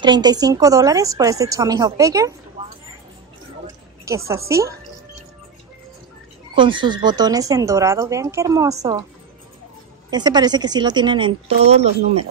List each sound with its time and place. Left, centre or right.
0.0 s speech: centre
4.0 s speech: centre
6.5 s speech: centre
10.1 s speech: centre